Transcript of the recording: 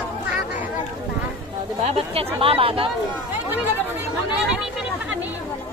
Oh, di ba? Ba't ka sa baba? Mamaya may pipilit pa kami.